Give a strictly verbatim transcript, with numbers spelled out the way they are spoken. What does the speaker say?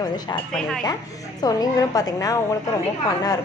வந்து ஷேர் பண்ணியிருக்கேன். ஸோ நீங்களும் பார்த்தீங்கன்னா உங்களுக்கும் ரொம்ப ஃபன்னாக இருக்கும்.